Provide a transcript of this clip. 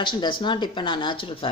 Does not depend on natural.